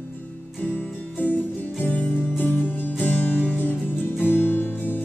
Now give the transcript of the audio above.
(no speech)